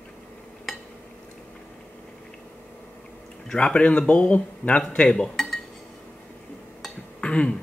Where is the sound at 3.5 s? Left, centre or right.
Centre.